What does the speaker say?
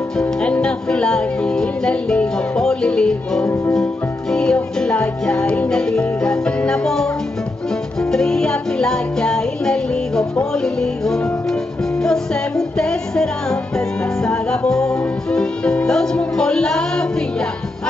Ένα φιλάκι είναι λίγο, πολύ λίγο. Δύο φιλάκια είναι λίγα, τι να πω. Τρία φιλάκια είναι λίγο, πολύ λίγο. Δώσε μου τέσσερα αν θες να σ' αγαπώ. Δώσ' μου πολλά φιλιά.